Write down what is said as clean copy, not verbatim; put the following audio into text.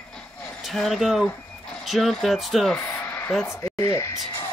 Time to go. Jump that stuff. That's it.